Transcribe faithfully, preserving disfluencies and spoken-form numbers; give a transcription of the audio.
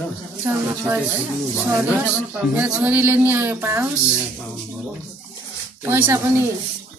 मेरो छोरीले न्याय पाओस्, पैसा पनि।